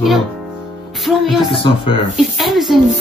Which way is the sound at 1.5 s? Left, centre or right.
Centre.